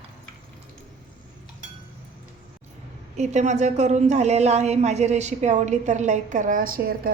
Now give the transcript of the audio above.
इथे माझं करून झालेलं आहे. माझी रेसिपी आवडली तर लाईक करा, शेअर करा.